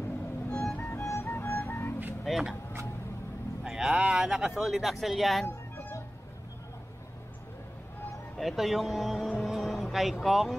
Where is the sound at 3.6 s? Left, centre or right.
Centre.